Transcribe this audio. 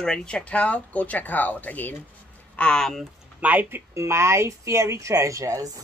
Already checked her out, go check her out again. My Fairy Treasures.